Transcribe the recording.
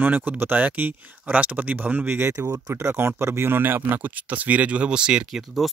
उन्होंने खुद बताया कि राष्ट्रपति भवन भी गए थे, वो ट्विटर अकाउंट पर भी उन्होंने अपना कुछ तस्वीरें जो है वो शेयर की। तो दोस्तों।